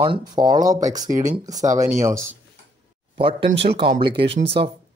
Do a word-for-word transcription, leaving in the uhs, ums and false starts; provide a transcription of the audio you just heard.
On follow-up exceeding seven years. Potential complications of